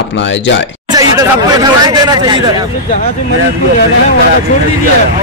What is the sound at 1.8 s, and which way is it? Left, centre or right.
Speech, centre.